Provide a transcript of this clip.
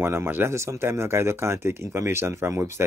One a match. That's why sometimes now, guys, you can't take information from website.